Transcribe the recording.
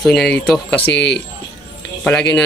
Na dito kasi palagi na.